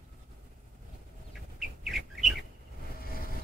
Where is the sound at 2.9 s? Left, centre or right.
Left.